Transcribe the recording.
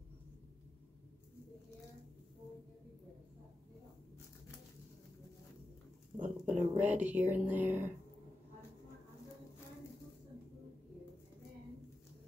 A little bit of red here and there.